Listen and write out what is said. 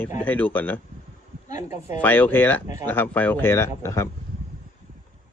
ให้ดูก่อนนะ ร้านกาแฟ ไฟโอเคแล้วนะครับ ไฟโอเคแล้วนะครับ